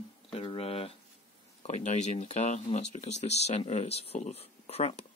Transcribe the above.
They're quite noisy in the car, and that's because this centre is full of crap.